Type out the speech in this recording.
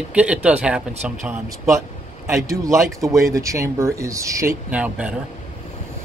It does happen sometimes, but I do like the way the chamber is shaped now better.